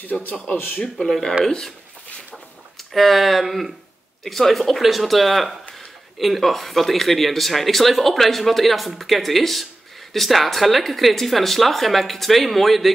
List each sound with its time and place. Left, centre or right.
0.0 s speech: left
0.6 s speech: left
0.9 s speech: centre
2.3 s a sound: centre
4.2 s speech: centre